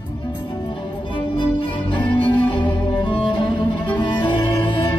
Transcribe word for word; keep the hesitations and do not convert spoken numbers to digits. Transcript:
(no speech)